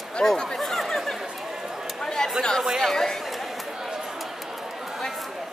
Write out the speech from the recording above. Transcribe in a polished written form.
Oh. That's not scary.